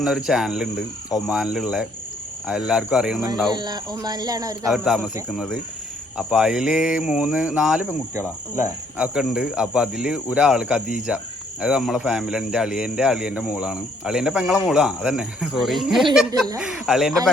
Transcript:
ഒരു ചാനലുണ്ട് ഒമാനിലുള്ള, എല്ലാവർക്കും അറിയുന്നുണ്ടാവും. ഒമാനിലാണ് അവർ താമസിക്കുന്നത്. അപ്പൊ അതില് 3-4 പെൺകുട്ടികളാ അല്ലേ ഒക്കെ ഉണ്ട്. അപ്പൊ അതില് ഒരാള് ഖദീജ, അത് നമ്മളെ ഫാമിലി, എന്റെ അളിയന്റെ മോളാണ്, അളിയന്റെ പെങ്ങളെ മോളാ, അതന്നെ, സോറി, അളിയന്റെ.